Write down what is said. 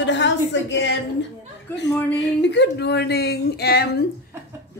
The house again. Good morning. Good morning.